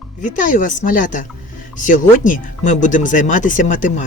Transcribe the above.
Вітаю вас, малята! Сьогодні ми будемо займатися математикою.